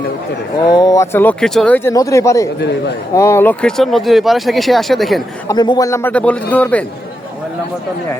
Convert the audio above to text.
ও আচ্ছা, লক্ষ্মীরচর, ওই যে নদীর পারে। ও, লক্ষ্মীরচর নদীর পারে সে আসে। দেখেন, আপনি মোবাইল নাম্বারটা বলে দিতে পারবেন? মোবাইল নাম্বার তো নিয়ে।